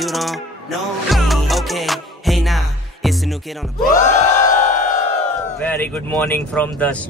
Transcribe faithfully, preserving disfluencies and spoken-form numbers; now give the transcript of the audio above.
You don't know me. Okay, hey now, it's a new kid on the block. Very good morning from the.